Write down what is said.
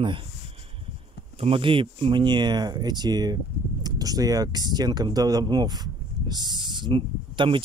Помогли мне эти, то, что я к стенкам домов, там.